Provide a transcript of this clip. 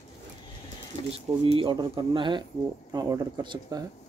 जिसको भी ऑर्डर करना है वो अपना ऑर्डर कर सकता है।